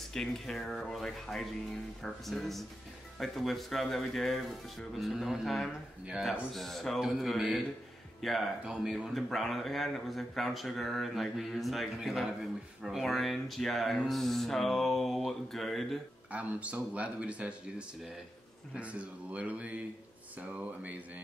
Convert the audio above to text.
Skincare or like hygiene purposes. Like the lip scrub that we did with the sugar lip scrub that one time. Yeah, that was so good. Yeah. The homemade one. The brown one that we had, and it was like brown sugar and like we used like a lot of it and we froze orange. Yeah, it was so good. I'm so glad that we decided to do this today. This is literally so amazing.